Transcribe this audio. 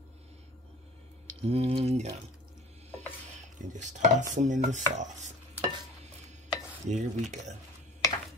Yum. And just toss them in the sauce. Here we go.